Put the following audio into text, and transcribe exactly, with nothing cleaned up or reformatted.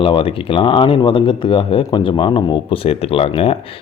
நல்லா வதக்கிக்கலாம். ஆனியன் வதங்கிறதுக்காக கொஞ்சமாக நம்ம உப்பு சேர்த்துக்கலாங்க.